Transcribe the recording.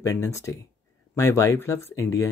Independence Day. My wife loves India.